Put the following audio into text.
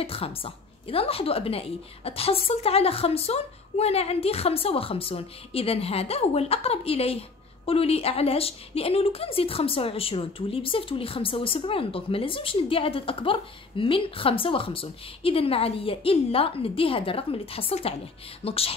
5. إذا لاحظوا أبنائي، تحصلت على 50 وأنا عندي 55، إذا هذا هو الأقرب إليه. قولوا لي علاش؟ لأنه لو كان نزيد 25 تولي بزاف، تولي 75، donc ما لازمش ندي عدد أكبر من 55. إذا ما عليا إلا ندي هذا الرقم اللي تحصلت عليه. donc.